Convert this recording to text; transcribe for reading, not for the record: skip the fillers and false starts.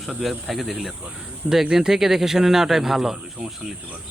দু এক থেকে দেখে নিতে পারবে। দু একদিন থেকে দেখে শুনে নেওয়াটাই ভালো। সমস্যা নিতে পারবে।